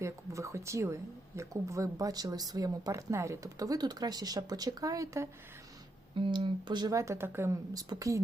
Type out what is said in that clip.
Яку б ви хотіли, яку б ви бачили в своєму партнері. Тобто ви тут краще ще почекаєте, поживете таким спокійним.